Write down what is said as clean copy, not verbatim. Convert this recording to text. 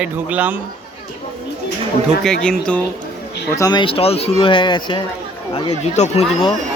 ঢুকলাম, ঢুকে কিন্তু প্রথমেই স্টল শুরু হয়ে গেছে। আগে জুতো খুঁজবো।